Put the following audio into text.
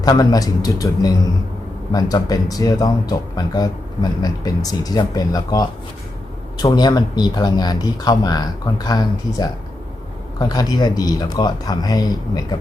ถ้ามันมาถึงจุดจุดหนึ่งมันจำเป็นที่จะต้องจบมันเป็นสิ่งที่จำเป็น แล้วก็ ช่วงนี้มันมีพลังงานที่เข้ามาค่อนข้างที่จะดี แล้วก็ทำให้เหมือนกับ